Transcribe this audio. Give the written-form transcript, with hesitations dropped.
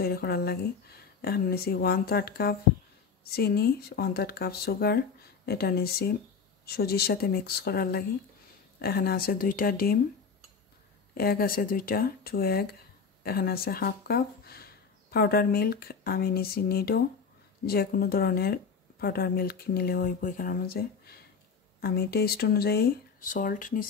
তৈরি করার লাগি। এখানে নিছি 1/3 কাপ চিনি, 1/3 কাপ সুগার। এটা নিছি সুজির সাথে মিক্স করার লাগি। এখানে আছে দুইটা ডিম, এগ আছে দুইটা, 2 এগ। এখানে আছে half cup powder milk, আমি নিছি নিডো, যে কোনো ধরনের পাউডার মিল্ক নিলে হইব। এখানের মাঝে আমি টেস্ট অনুযায়ী সল্ট নিছি।